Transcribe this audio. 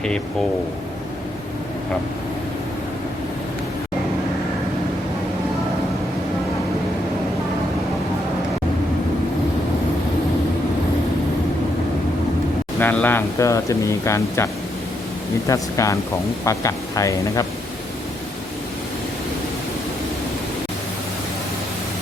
เทโพ ครับ ด้านล่างก็จะมีการจัด นิทรรศการของปลากัดไทยนะครับ